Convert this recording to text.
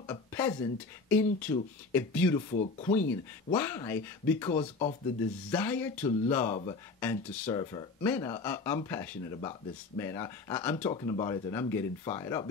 A peasant into a beautiful queen. Why? Because of the desire to love and to serve her. Man, I'm passionate about this, man. I'm talking about it and I'm getting fired up.